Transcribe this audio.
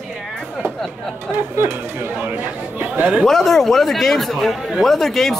What other games?